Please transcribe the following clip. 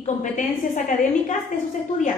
Competencias académicas de sus estudiantes.